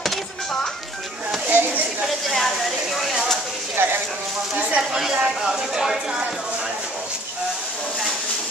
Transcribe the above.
He's in the box. Put it down. Ready? Here we go. You got everything in one bag? You said one bag.